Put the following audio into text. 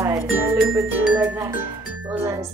And loop it through like that. We'll let us.